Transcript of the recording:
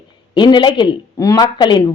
இந்நிலையில் மக்களின்